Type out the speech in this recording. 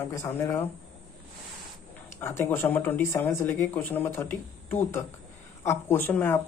आपके सामने रहा। आते हैं क्वेश्चन नंबर 27 से लेके क्वेश्चन नंबर 32 तक। आप क्वेश्चन मैं आपको।